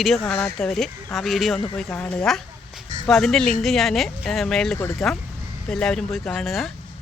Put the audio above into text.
Video കാണാത്തവർ ആ video ഒന്ന് പോയി കാണുക. അപ്പോൾ അതിന്റെ ലിങ്ക് ഞാൻ മേളിൽ കൊടുക്കാം. അപ്പോൾ എല്ലാവരും പോയി കാണുക.